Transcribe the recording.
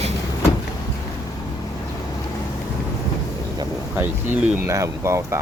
นี่ครับผมใครที่ลืมนะครับผมก็สา